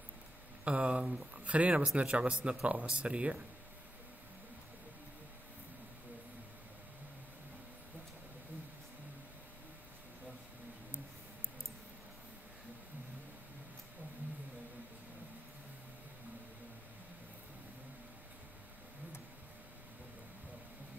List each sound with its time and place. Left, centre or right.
0.7 s speech: right